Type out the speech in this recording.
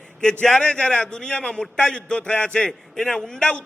કે જ્યારે જ્યારે આ દુનિયામાં મોટા યુદ્ધો થયા છે, એના ઊંડા.